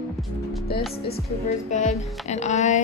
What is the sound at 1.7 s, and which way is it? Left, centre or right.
Music, left.